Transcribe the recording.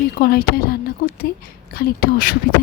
এই কড়াইটায় রান্না করতে খানিকটা অসুবিধা।